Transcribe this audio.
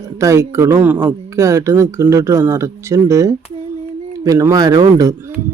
തൈക്കളും ഒക്കെ ആയിട്ട് നിൽക്കുന്നുണ്ട് കേട്ടോ. നിറച്ചുണ്ട്. പിന്നെ മരമുണ്ട്.